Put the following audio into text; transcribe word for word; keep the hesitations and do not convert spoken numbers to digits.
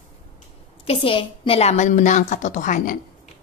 Kasi nalaman mo na ang katotohanan.